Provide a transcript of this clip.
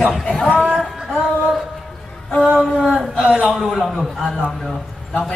เออ เออลองดูลองดู อ่ะลองดูลองไป